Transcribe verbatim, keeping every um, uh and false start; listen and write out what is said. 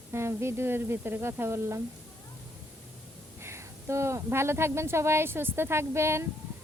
ভিডিওর ভিতরে কথা বললাম। তো ভালো থাকবেন সবাই, সুস্থ থাকবেন।